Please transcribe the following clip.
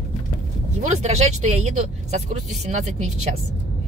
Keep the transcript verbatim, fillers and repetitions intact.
Его раздражает, что я еду со скоростью семнадцать миль в час.